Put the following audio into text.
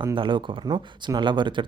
அந்த அளவுக்கு வரணும். ஸோ நல்லா வறுத்து.